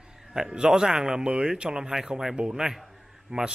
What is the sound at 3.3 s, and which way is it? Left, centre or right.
Speech, right.